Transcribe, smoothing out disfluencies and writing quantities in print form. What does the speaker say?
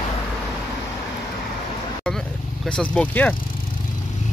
Com essas boquinhas.